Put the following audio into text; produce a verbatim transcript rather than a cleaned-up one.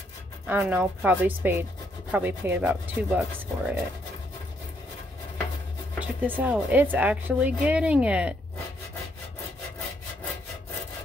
I don't know, probably paid, probably paid about two bucks for it. Check this out. It's actually getting it.